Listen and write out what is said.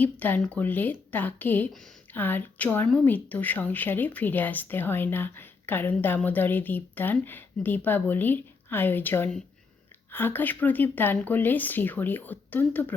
দীপদান করলে তাকে আর জন্ম মৃত্যু সংসারে ফিরে আসতে হয় না, কারণ দামোদরে দীপদান দীপাবলির আয়োজন। আকাশ প্রদীপ দান করলে শ্রীহরি অত্যন্ত।